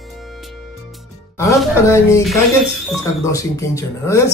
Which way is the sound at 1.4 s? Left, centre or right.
Centre.